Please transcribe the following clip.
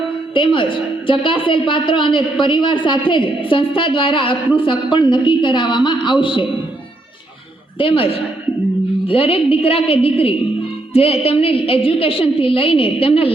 તેમજ ચકાસેલ પાત્ર અને પરિવાર સાથે જ સંસ્થા દ્વારા આપનું સગપણ નક્કી કરાવવામાં આવશે. તેમજ દરેક દીકરા કે દીકરી જે તેમની એજ્યુકેશનથી લઈને તેમના